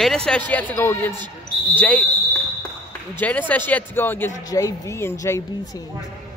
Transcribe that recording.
Jada said she had to go against Jada said she had to go against JV and JB teams.